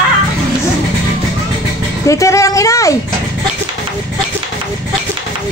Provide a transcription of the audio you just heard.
Titiri ang inay.